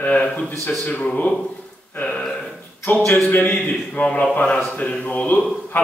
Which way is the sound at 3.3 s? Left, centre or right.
Left.